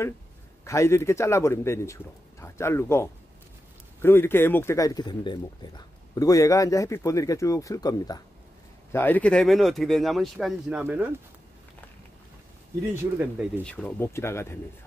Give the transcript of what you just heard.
가위를 이렇게 잘라버립니다. 이런 식으로 다 자르고, 그러면 이렇게 애목대가 이렇게 됩니다. 애목대가. 그리고 얘가 이제 햇빛 보는 이렇게 쭉 쓸 겁니다. 자, 이렇게 되면은 어떻게 되냐면 시간이 지나면은 이런 식으로 됩니다. 이런 식으로 목기라가 되면서.